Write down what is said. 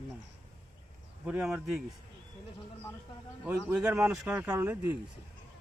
না, পরে আমার দিয়ে গেছে, ওইগার মানুষ করার কারণে দিয়ে গেছে।